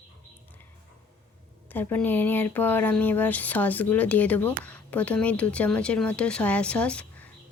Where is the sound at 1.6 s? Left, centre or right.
Centre.